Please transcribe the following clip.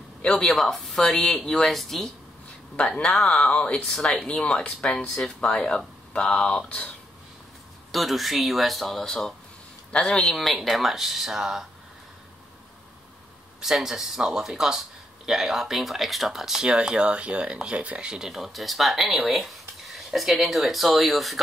It will be about 38 USD, but now it's slightly more expensive by about 2 to 3 US dollars, so doesn't really make that much sense, as it's not worth it, because yeah, you are paying for extra parts here, here, here, and here if you actually didn't notice. But anyway, let's get into it. So you've